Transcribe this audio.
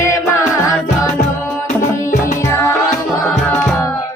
মা জননী আমার।